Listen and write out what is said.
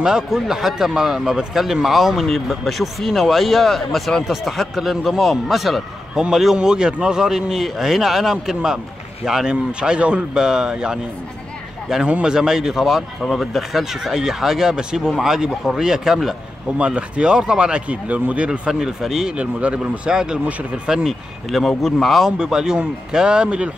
ما كل حتى ما بتكلم معاهم اني بشوف في نوعية مثلا تستحق الانضمام، مثلا هم ليهم وجهه نظر اني هنا أنا يمكن ما يعني مش عايز أقول يعني هم زمايلي طبعا، فما بتدخلش في اي حاجة، بسيبهم عادي بحرية كاملة. هم الاختيار طبعا أكيد للمدير الفني للفريق، للمدرب المساعد، للمشرف الفني اللي موجود معاهم، بيبقى ليهم كامل.